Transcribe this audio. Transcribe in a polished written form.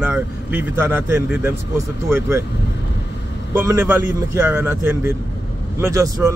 or leave it unattended. Them supposed to tow it away. But me never leave my car unattended. Me just run.